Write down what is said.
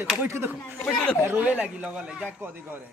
देखो, बैठ के देखो, बैठ के देखो। रोवे लागी लगल है, जा कह दे घरे।